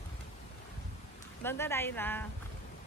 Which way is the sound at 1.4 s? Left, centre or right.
Centre.